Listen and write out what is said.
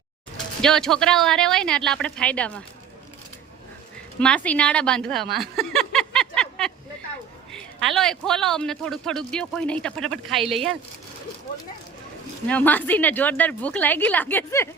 જો છોકરાઓ હારે હોય ને એટલે આપણે ફાયદામાં. માસી નાડા બાંધવામાં. હાલો, એ ખોલો, અમને થોડુંક થોડુંક દ્યો, કોઈ નહીં તો ફટાફટ ખાઈ લઈએ. હાલ. ના, માસીને જોરદાર ભૂખ લાગી લાગે છે.